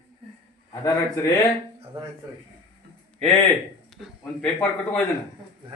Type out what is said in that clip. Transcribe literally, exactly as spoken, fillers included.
ಅದಾರ ಹಚ್ರಿ. ಅದ ಐತ್ರಿ. ಏ, ಒಂದ್ ಪೇಪರ್ ಕಟ್ಕೋ ಇದನ್ನ.